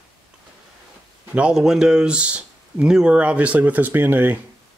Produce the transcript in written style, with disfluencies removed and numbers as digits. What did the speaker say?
And all the windows newer, obviously, with this being a